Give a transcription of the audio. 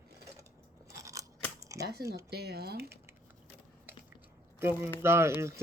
맛은 어때요? 좀 더.